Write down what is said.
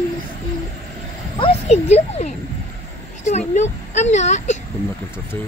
What's he doing? He's doing, no, I'm not. I'm looking for food.